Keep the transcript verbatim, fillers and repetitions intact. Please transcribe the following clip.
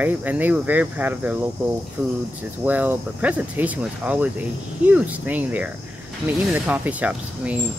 And they were very proud of their local foods as well. But presentation was always a huge thing there. I mean, even the coffee shops. I mean,